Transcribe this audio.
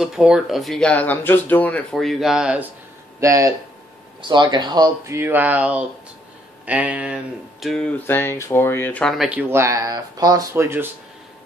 Support of you guys. I'm just doing it for you guys, that so I can help you out and do things for you, trying to make you laugh, possibly just